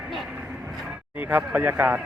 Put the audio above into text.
นี่ครับบรรยากาศ